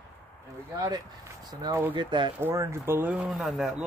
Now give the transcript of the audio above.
And we got it. So now we'll get that orange balloon on that little.